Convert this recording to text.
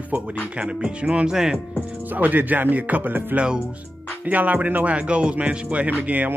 Fuck with these kind of beats, you know what I'm saying? So I would just jot me a couple of flows. And y'all already know how it goes, man. It's your boy him again.